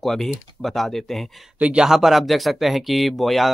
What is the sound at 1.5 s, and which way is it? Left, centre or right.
Speech, right.